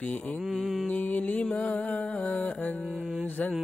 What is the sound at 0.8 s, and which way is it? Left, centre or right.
Music, left.